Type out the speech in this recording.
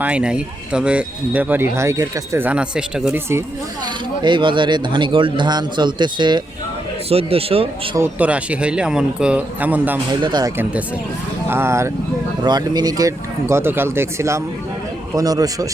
পাই নাই, তবে ব্যাপারী ভাইদের কাছ থেকে জানার চেষ্টা করেছি। এই বাজারে ধানি গোল্ড ধান চলতেছে 1470-80 হইলে এমন দাম হইলে তারা কিনতেছে। আর রড মিনিকেট গতকাল দেখছিলাম 1500।